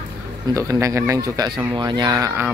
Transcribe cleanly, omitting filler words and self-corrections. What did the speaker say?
Untuk genteng-genteng juga semuanya.